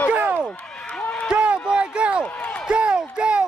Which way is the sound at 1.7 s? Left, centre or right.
Centre.